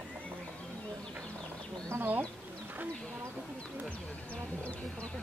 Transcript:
Ano.